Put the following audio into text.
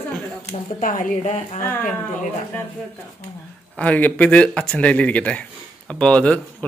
നമുക്ക് താലിയുടെ ആ കിണറ്റിലിടാം. ഇപ്പൊ ഇത് അച്ഛന്റെ കയ്യിലിരിക്കട്ടെ. അപ്പോൾ അത്.